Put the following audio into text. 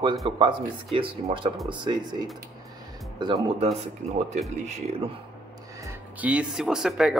Coisa que eu quase me esqueço de mostrar para vocês, eita, fazer uma mudança aqui no roteiro ligeiro, que se você pegar